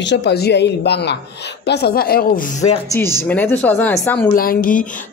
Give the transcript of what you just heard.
Bishop azwi ya ye libanga, place aza aero vertige, mais na ye te so aza na sa molangi.